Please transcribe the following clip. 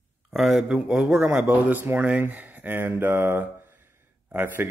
All right, I was working on my bow this morning, and I figured.